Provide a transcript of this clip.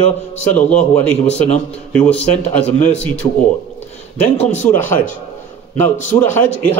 Sallallahu Alaihi Wasallam, who was sent as a mercy to all. Then comes Surah Hajj. Now Surah Hajj, it